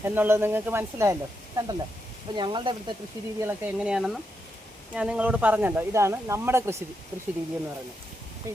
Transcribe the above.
എന്നുള്ളത് നിങ്ങൾക്ക് മനസ്സിലായല്ലോ, കണ്ടല്ലോ. അപ്പോൾ ഞങ്ങളുടെ ഇവിടുത്തെ കൃഷി രീതികളൊക്കെ എങ്ങനെയാണെന്നും ഞാൻ നിങ്ങളോട് പറഞ്ഞല്ലോ. ഇതാണ് നമ്മുടെ കൃഷി രീതി എന്ന് പറയുന്നത്. അപ്പോൾ.